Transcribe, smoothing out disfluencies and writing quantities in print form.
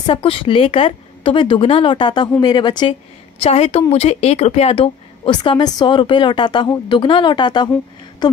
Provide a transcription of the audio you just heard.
सब कुछ लेकर तुम्हें दुगना लौटाता हूँ मेरे बच्चे। चाहे तुम मुझे 1 रुपया दो, उसका मैं 100 रुपये लौटाता हूँ, दुगना लौटाता हूँ। तुम।